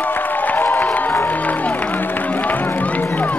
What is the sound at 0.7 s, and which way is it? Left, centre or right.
Music, left.